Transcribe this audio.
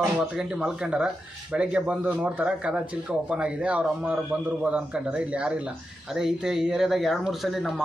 ಅವ್ರು 10 ಗಂಟೆ ಮಲ್ಕೊಂಡಾರ. ಬೆಳಗ್ಗೆ ಬಂದು ನೋಡ್ತಾರೆ, ಕದ ಚಿಲ್ಕ ಓಪನ್ ಆಗಿದೆ. ಅವ್ರ ಅಮ್ಮವ್ರು ಬಂದಿರ್ಬೋದು ಅನ್ಕೊಂಡಾರೆ. ಇಲ್ಲಿ ಯಾರಿಲ್ಲ. ಅದೇ ಈ ಏರಿಯಾದಾಗ 2-3 ಸಲ ನಮ್ಮ.